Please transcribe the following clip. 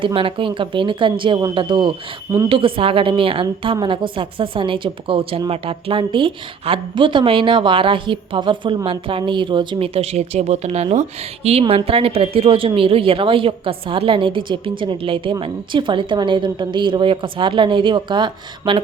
మనకు ఇంకా వెనుకంజే ఉండదు, ముందుకు సాగడమే అంతా మనకు సక్సెస్ అనే చెప్పుకోవచ్చు అనమాట. అట్లాంటి అద్భుతమైన వారాహి పవర్ఫుల్ మంత్రాన్ని ఈరోజు మీతో షేర్ చేయబోతున్నాను. ఈ మంత్రాన్ని ప్రతిరోజు మీరు 21 సార్లు అనేది జపించినట్లయితే మంచి ఫలితం అనేది ఉంటుంది. 21 సార్లు అనేది ఒక మనకు